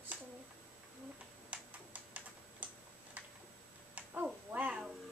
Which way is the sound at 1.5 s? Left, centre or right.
Right.